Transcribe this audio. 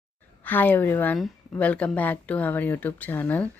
Hi everyone, welcome back to our YouTube channel.